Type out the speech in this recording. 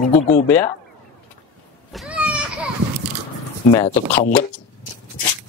गोबिया मैं तो खाऊंगा।